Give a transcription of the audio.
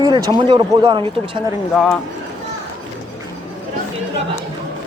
시위를 전문적으로 보도하는 유튜브 채널입니다.